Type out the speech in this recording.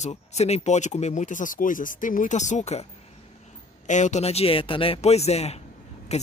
Você nem pode comer muito essas coisas, tem muito açúcar. É, eu tô na dieta, né? Pois é. Quer dizer,